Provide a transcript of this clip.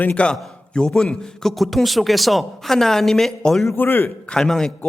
그러니까 욥은 그 고통 속에서 하나님의 얼굴을 갈망했고.